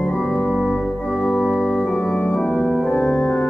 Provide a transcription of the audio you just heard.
(no speech)